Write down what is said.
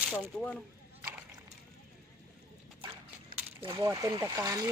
สองตัวเนาะ เดี๋ยวบอกเต็มตะกร้านี่